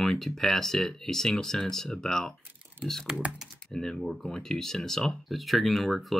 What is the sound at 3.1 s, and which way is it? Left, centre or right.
Speech, right.